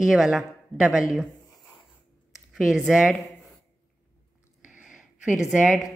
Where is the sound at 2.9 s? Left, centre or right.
Centre.